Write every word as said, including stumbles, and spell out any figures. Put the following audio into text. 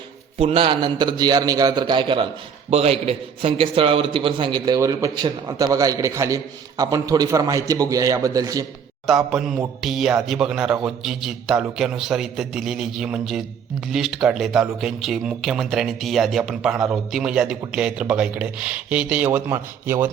पुन्हा नंतर जी आर निघाला तर काय कराल? बघा, इकडे संकेतस्थळावरती पण सांगितलंय वरील पच्छन. आता बघा, इकडे खाली आपण थोडीफार माहिती बघूया याबद्दलची. आता आपण मोठी यादी बघणार आहोत, जी जी तालुक्यानुसार इथं दिलेली, जी म्हणजे लिस्ट काढले तालुक्यांची मुख्यमंत्र्यांनी, ती यादी आपण पाहणार आहोत. ती म्हणजे यादी कुठली आहे? तर बघा इकडे, हे इथे यवतमाळ यवतमाळ.